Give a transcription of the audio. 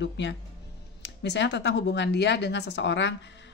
Hidupnya. Misalnya tentang hubungan dia dengan seseorang.